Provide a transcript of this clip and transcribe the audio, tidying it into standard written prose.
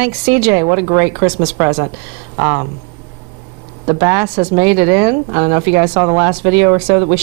Thanks, CJ. What a great Christmas present. The bass has made it in. I don't know if you guys saw the last video or so that we